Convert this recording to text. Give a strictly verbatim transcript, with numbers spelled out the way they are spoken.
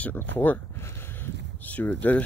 Report. See what it did.